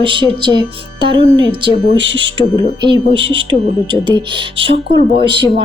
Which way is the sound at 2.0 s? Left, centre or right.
Right.